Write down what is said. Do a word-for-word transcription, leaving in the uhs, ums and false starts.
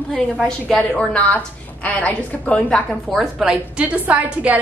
Planning if I should get it or not, and I just kept going back and forth, but I did decide to get